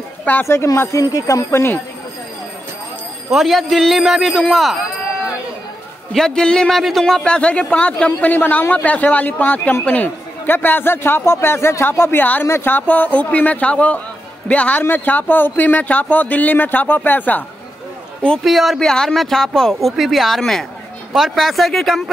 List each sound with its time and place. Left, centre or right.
0.2 s a sound: left
0.9 s speech: left
3.3 s speech: centre
6.1 s a man's voice: centre
6.7 s a man's voice: centre; by 17.4 s left
18.4 s speech: centre
18.8 s speech: centre